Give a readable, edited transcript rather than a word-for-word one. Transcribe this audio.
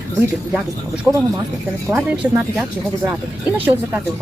Вибір якісного вершкового масла — це не складно, якщо знати, як його вибирати і на що звертати увагу.